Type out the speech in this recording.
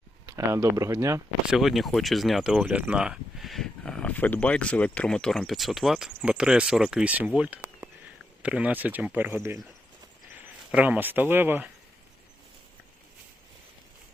Доброго дня. Сьогодні хочу зняти огляд на фетбайк з електромотором 500 Вт, батарея 48 вольт, 13 Ампер годин. Рама сталева.